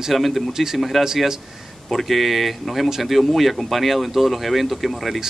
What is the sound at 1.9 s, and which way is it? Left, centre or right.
Speech, centre.